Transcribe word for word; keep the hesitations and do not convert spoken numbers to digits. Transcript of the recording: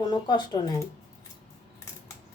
কোনো কষ্ট নাই।